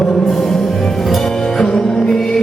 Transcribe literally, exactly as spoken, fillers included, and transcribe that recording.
คงมี